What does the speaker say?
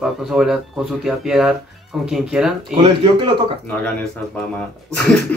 Con su abuela, con su tía Piedad, con quien quieran. Con el tío que lo toca. No hagan esas mamadas.